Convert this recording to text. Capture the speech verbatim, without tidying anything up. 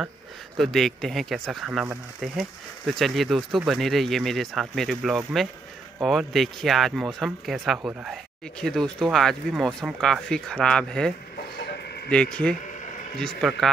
तो देखते हैं कैसा खाना बनाते हैं। तो चलिए दोस्तों, बने रहिए मेरे साथ मेरे ब्लॉग में और देखिए आज मौसम कैसा हो रहा है। देखिए दोस्तों, आज भी मौसम काफ़ी ख़राब है। देखिए जिस प्रकार।